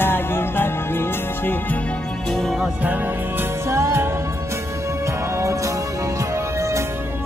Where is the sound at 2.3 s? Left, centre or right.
Centre.